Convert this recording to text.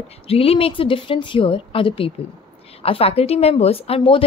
Really makes a difference here are the people. Our faculty members are more than